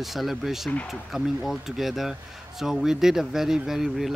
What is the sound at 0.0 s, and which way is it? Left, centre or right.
Speech, centre.